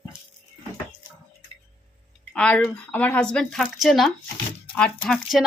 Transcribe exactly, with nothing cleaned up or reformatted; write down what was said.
আর আমার হাজব্যান্ড থাকছে না, আর থাকছে না।